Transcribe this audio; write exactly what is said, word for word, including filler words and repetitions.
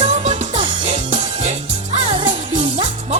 โรบุสต้า อะไรดีนะมอ